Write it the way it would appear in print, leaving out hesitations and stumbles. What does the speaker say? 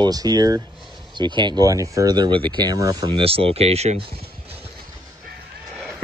Goes here, so we can't go any further with the camera from this location.